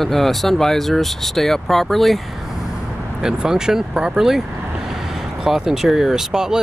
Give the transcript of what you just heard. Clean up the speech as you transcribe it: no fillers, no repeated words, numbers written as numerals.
Sunvisors stay up properly and function properly. Cloth interior is spotless.